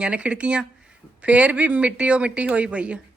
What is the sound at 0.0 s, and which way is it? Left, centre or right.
Speech, centre.